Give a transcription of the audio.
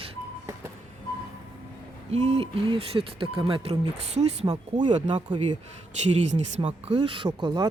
І що це таке? Метро міксуй, смакуй, однакові чи різні смаки, шоколад.